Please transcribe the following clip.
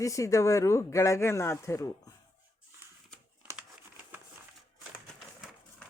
ವಾದಿಸಿದವರು ಗಳಗನಾಥರು.